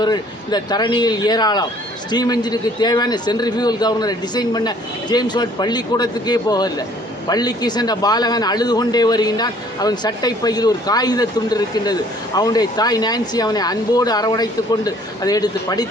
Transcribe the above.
இந்த தரணியில் ஏராளம். ஸ்டீம் என்ஜினுக்கு தேவையான சென்ட்ரிஃபியூகல் கவர்னரை டிசைன் பண்ண ஜேம்ஸ் what பள்ளிக்கூடத்துக்கே போகல. பள்ளிக்கு சென்ற பாலகன் அழுது கொண்டே வருகின்றான். அவன் சட்டை பையில் ஒரு காகித துண்டு இருக்கின்றது. அவனுடைய தாய் நான்சி அவனை அன்போடு அரவணைத்து கொண்டு அதை எடுத்து.